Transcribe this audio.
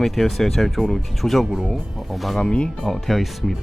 되어 있어요. 자, 이쪽으로 이렇게 조적으로 마감이 되어 있습니다.